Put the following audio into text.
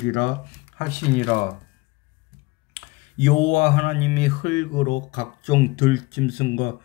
하시니라. 여호와 하나님이 흙으로 각종 들짐승과